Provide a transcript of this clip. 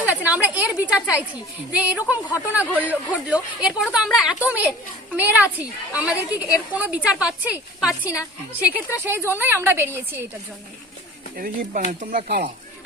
যাচ্ছে না। আমরা এর বিচার চাইছি যে এরকম ঘটনা ঘটলো, এরপরও তো আমরা এত মেয়েরা আছি, আমাদের কি এর কোনো বিচার পাচ্ছি? পাচ্ছি না। সেক্ষেত্রে সেই জন্যই আমরা বেরিয়েছি এটার জন্য। এটা কি তোমরা কারা?